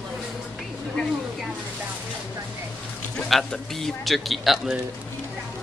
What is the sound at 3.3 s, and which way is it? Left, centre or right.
A man's voice, centre.